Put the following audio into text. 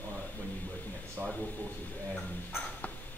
When you're working at the sidewall forces and